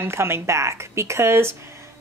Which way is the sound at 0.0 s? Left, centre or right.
Right.